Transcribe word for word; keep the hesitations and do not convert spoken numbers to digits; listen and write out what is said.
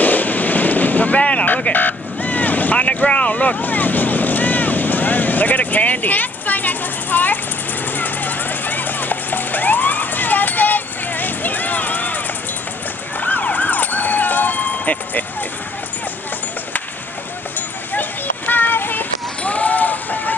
Savannah, look at on the ground, look. Look at the candy. Can't find that car. Justin. Hi.